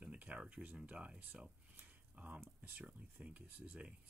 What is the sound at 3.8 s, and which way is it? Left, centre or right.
Speech, right.